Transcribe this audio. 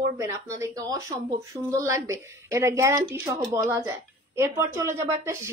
পরবেন, আপনাদেরকে অসম্ভব সুন্দর লাগবে, এটা গ্যারান্টি সহ বলা যায়। এরপর চলে যাবো একটা।